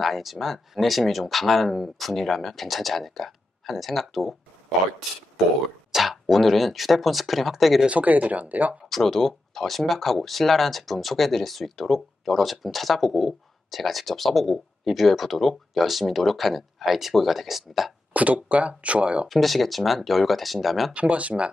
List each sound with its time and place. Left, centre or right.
0.0 s speech: centre
5.9 s speech: centre
7.9 s speech: right
8.9 s speech: centre
18.1 s speech: right
19.2 s speech: centre
20.9 s speech: right